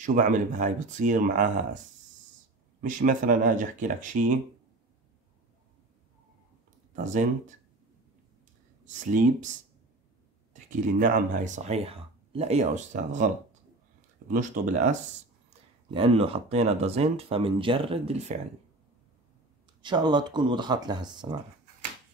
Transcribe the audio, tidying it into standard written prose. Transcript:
شو بعمل بهاي؟ بتصير معاها s. مش مثلا اجي احكي لك she doesn't sleeps، تحكي لي نعم هاي صحيحة، لا يا أستاذ غلط. بنشطب ال s لأنه حطينا doesn't فمنجرد الفعل. إن شاء الله تكون وضحت لها السماع.